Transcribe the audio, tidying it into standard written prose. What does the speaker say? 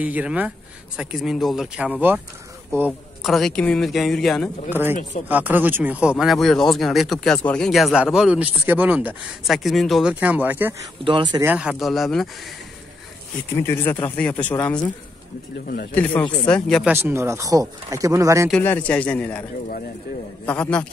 20, 8000 dollar kami bor. Xo'p, 42 ming degan yurgani, 43 ming. Xo'p, mana bu yerda ozgina рихтовка si bor ekan, gazlari bor, o'rnish diska balonda. 8000 dollar kam bor aka. Xudo xohlasa real xaridorlar bilan 7400 atrofida gaplashaveramizmi? Telefonlashib. Telefon qilsa gaplashaveradi. Xo'p, aka, buni variant yo'llarichi, ожидания lari? Yo'q, varianti yo'q. Faqat naqd.